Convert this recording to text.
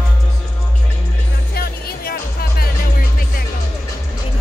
I'm telling you, Eliana will pop out of nowhere and take that gold.